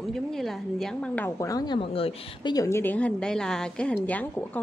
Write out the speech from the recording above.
Cũng giống như là hình dáng ban đầu của nó nha mọi người. Ví dụ như điển hình đây là cái hình dáng của con.